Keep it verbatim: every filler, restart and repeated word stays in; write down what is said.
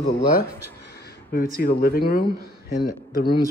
To the left, we would see the living room, and the rooms.